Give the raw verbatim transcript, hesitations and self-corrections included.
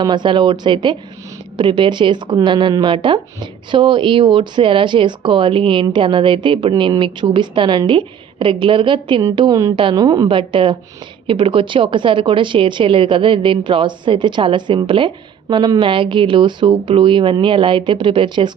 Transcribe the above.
Masala oats అయితే prepare చేసుకున్నాను అనమాట. సో ఈ ఓట్స్ ఎలా చేసుకోవాలి ఏంటి అన్నదైతే ఇప్పుడు నేను మీకు చూపిస్తానండి. రెగ్యులర్గా తింటూ ఉంటాను, బట్ ఇప్పటికొచ్చి ఒక్కసారి కూడా షేర్ చేయలేదు కదా. దీని ప్రాసెస్ అయితే చాలా సింపులే. మనం మ్యాగీలు, సూప్లు ఇవన్నీ ఎలా అయితే ప్రిపేర్ చేసుకుంటామో.